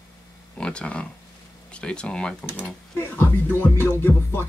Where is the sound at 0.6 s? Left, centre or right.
Centre.